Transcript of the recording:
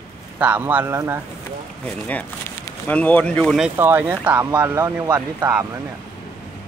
3 วันแล้วนะ เห็นเนี่ย มันวนอยู่ในซอยเนี้ย3 วันแล้วนี่วันที่3แล้วเนี่ย